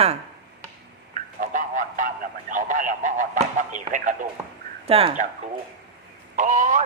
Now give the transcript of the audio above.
เอามาฮอดบ้านแล้วมันเอามาแล้วมาฮอดบ้านมาเทใส่กระด้ง จ้า จากสูโอ้ย